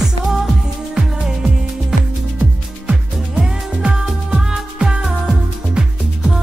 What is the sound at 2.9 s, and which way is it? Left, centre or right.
Music, centre.